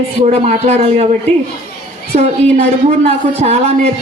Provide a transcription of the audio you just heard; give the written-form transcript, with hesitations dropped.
కూడా మాట్లాడాలి కాబట్టి. సో ఈ నడుపూరు నాకు చాలా.